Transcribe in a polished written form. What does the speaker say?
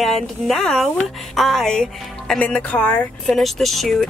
And now I am in the car, finished the shoot.